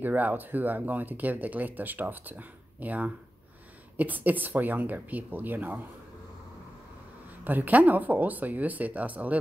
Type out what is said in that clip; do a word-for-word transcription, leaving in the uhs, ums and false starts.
Out who I'm going to give the glitter stuff to. Yeah, it's it's for younger people, you know. But you can also use it as a little.